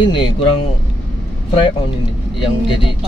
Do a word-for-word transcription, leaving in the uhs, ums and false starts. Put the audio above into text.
Ini kurang freon ini yang jadi.